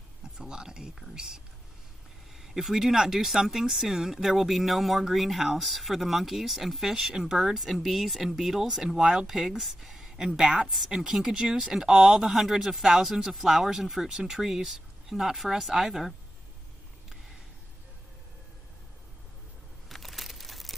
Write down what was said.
That's a lot of acres. If we do not do something soon, there will be no more greenhouse for the monkeys and fish and birds and bees and beetles and wild pigs and bats and kinkajous and all the hundreds of thousands of flowers and fruits and trees. And not for us either.